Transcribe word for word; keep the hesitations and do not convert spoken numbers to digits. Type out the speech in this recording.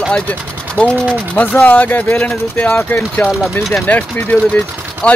अज बहुत मजा आ गया वेलने दे उत्ते आके। इंशाअल्लाह मिलते हैं नेक्स्ट वीडियो दे विच। अज।